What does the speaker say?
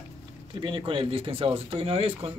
Entonces viene con el dispensadorcito de una vez, con